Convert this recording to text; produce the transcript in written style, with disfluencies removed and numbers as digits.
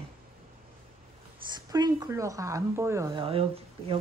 스프링클러가 안 보여요. 여기.